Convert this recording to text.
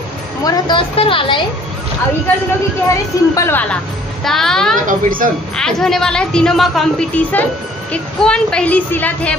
मोर ह तो अस्तर वाला है और इकर दोनों के हरे सिंपल वाला। ता कंपटीशन आज होने वाला है तीनों में कंपटीशन कि कौन पहली सिलत है।